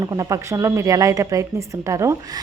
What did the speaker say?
అనుకున్న పక్షంలో మీరు ఎలా అయితే ప్రయత్నిస్తుంటారో.